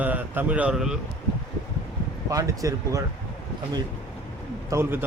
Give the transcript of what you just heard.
தமிழ் அவர்கள் பாண்டிச்சேரி புகழ் தமிழ் தவுல்.